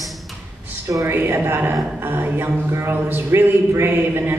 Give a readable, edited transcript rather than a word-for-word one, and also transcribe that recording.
Story about a young girl who's really brave and